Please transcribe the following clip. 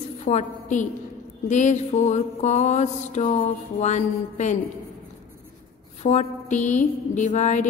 40. Therefore, cost of one pen 40 divided.